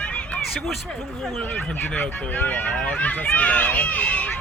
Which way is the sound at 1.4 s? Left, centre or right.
Left.